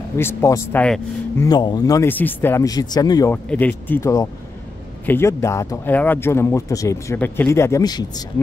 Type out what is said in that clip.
Risposta è no, non esiste l'amicizia a New York ed è il titolo che gli ho dato, e la ragione è molto semplice, perché l'idea di amicizia